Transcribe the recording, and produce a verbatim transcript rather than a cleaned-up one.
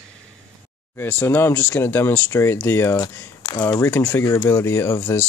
Okay, so now I'm just going to demonstrate the uh, uh, reconfigurability of this.